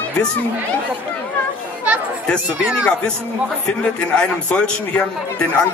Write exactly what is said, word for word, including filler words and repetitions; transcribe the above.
Wissen, desto weniger Wissen findet in einem solchen Hirn den Anklang.